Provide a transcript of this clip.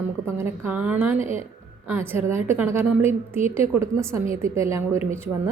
നമുക്കിപ്പോൾ അങ്ങനെ കാണാൻ ചെറുതായിട്ട് കാണാം. കാരണം നമ്മൾ ഈ തീറ്റ കൊടുക്കുന്ന സമയത്ത് ഇപ്പോൾ എല്ലാം കൂടെ ഒരുമിച്ച് വന്ന്.